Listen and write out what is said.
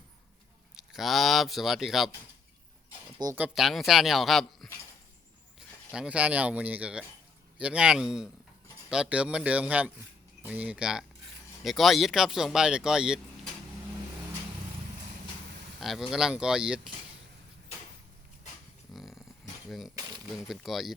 ครับ สวัสดีครับ พบกับตัง Channel ครับ ตัง Channel มื้อนี้ก็เฮ็ดงานต่อเติมเหมือนเดิมครับ มื้อนี้ก็ได้ก่ออิฐครับ ช่วงบ่ายได้ก่ออิฐ อ้ายเพิ่นกำลังก่ออิฐ เบิ่งเพิ่นก่ออิฐ